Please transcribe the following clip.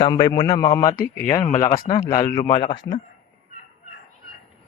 Tambay muna mga kamatik. Ayan, malakas na. Lalo lumalakas na.